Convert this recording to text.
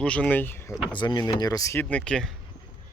Обслужений, замінені розхідники.